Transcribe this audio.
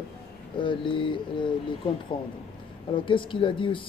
les comprendre. Alors qu'est-ce qu'il a dit aussi?